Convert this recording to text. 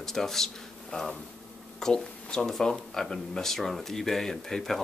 Stuffs. Colt's on the phone. I've been messing around with eBay and PayPal.